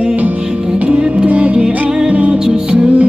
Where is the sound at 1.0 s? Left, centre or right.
Centre.